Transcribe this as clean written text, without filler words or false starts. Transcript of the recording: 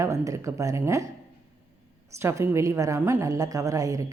வந்திருக்கு பாருங்கள். ஸ்டஃபிங் வெளி வராமல் நல்லா கவர் ஆகிருக்கு.